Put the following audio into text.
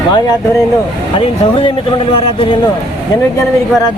వారి ఆధ్వర్యంలో, అదే సహృదయ మిత్రమండలి వారి ఆధ్వర్యంలో, జన విజ్ఞాన వేదిక వారి.